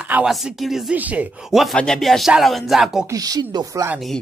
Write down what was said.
Awasikilizishe wafanyabiashara wenzako kishindo fulani hivi.